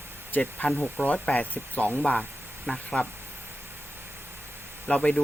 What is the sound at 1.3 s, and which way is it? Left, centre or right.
Speech, left.